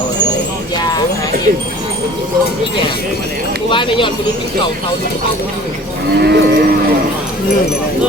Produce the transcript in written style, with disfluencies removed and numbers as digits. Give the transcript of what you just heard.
ยาหาเอง ที่เนี่ยเพราะว่าในยอดคุณกินเข่าเขาดูเข้า